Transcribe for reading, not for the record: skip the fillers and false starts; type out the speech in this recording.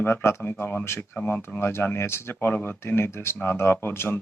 প্রাথমিক ও গণশিক্ষা মন্ত্রণালয় জানিয়েছে যে পরবর্তী নির্দেশ না দেওয়া পর্যন্ত।